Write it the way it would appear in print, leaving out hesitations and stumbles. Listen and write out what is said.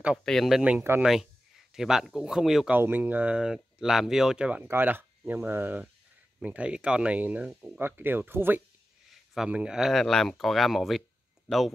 Cọc tiền bên mình con này thì bạn cũng không yêu cầu mình làm video cho bạn coi đâu, nhưng mà mình thấy cái con này nó cũng có cái điều thú vị và mình đã làm cò ga mỏ vịt đâu.